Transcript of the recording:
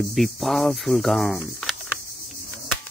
Be powerful gun.